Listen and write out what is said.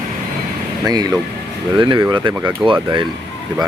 Ng ilog. Well, anyway, wala tayong magagawa dahil, di ba?